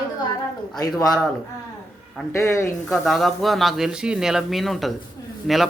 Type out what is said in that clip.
5 వారాలు. అంటే ఇంకా దాదాపుగా నాకు తెలిసి నెల మీద ఉంటుంది. నెల.